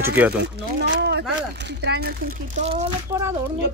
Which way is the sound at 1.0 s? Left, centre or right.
Right.